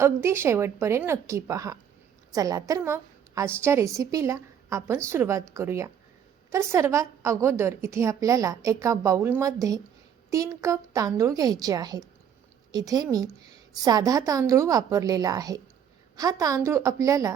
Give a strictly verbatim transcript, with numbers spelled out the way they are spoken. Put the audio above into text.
अगदी शेवटपर्यंत नक्की पहा. चला तर मग आजच्या रेसिपीला आपण सुरुवात करूया. तर सर्वात अगोदर इथे आपल्याला एका बाउलमध्ये तीन कप तांदूळ घ्यायचे आहेत. इथे मी साधा तांदूळ वापरलेला आहे. हा तांदूळ आपल्याला.